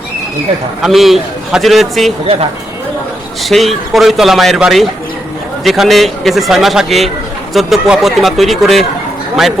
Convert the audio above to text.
আমি হাজির হয়েছি সেই কড়ইতলা মায়ের বাড়ি, যেখানে গেছে 6 মাস আগে 14 পোয়া প্রতিমা তৈরি করে মায়ের।